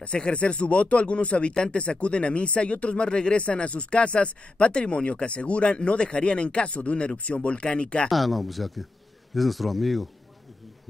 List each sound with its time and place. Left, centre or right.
0.0 s speech: left
8.1 s speech: centre